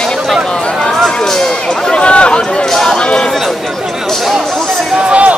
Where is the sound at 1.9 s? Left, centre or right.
Left.